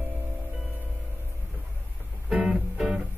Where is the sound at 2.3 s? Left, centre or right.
Right.